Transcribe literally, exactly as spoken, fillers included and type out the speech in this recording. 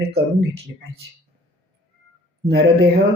करून घेतले पाहिजे. नरदेह.